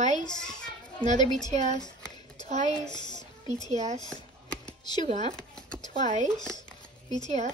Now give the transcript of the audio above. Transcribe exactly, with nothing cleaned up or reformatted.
Twice, another B T S, Twice, B T S, Suga, Twice, B T S.